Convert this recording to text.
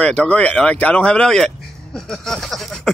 Don't go yet. I don't have it out yet.